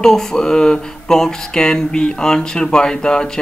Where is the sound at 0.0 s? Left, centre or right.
Centre.